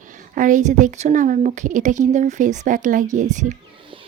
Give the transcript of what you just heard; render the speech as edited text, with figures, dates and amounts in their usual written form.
আর এই যে দেখছো না আমার মুখে, এটা কিন্তু আমি ফেস প্যাক লাগিয়েছি।